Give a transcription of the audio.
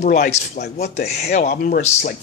Like what the hell? I remember it's like.